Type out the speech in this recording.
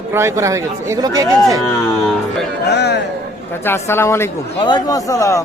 ক্রয় করা হয়ে গেছে। এগুলো কে কিনছে? হ্যাঁ। চাচা, আসসালামু আলাইকুম। ওয়ালাইকুম আসসালাম।